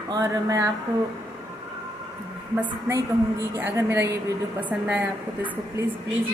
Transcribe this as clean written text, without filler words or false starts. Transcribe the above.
और मैं आपको बस इतना ही कहूँगी कि अगर मेरा ये वीडियो पसंद आए आपको तो इसको प्लीज़ प्लीज़।